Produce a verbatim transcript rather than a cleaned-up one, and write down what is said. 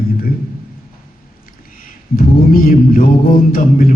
ഇത് ഭൂമിയും ലോകവും തമ്മിൽ.